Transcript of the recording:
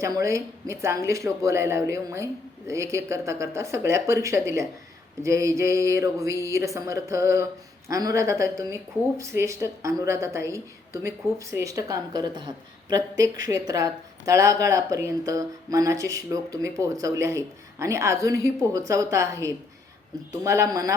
त्याच्यामुळे मी चांगले श्लोक बोलायला लागले. मग एक एक करता करता सगळ्या परीक्षा दिल्या. जय जय रघुवीर समर्थ. अनुराधाताई, तुम्ही खूप श्रेष्ठ, अनुराधाताई, तुम्ही खूप श्रेष्ठ काम करत आहात. प्रत्येक क्षेत्रात तळागाळापर्यंत मनाचे श्लोक तुम्ही पोहोचवले आहेत आणि अजूनही पोहोचवता आहेत. तुम्हाला मना.